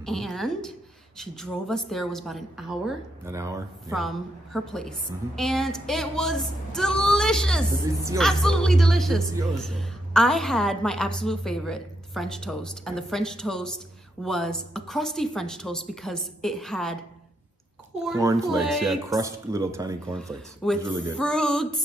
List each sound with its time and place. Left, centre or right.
0.0 s a woman's voice: centre
7.8 s a woman's voice: centre
18.0 s a woman's voice: centre
20.2 s a woman's voice: centre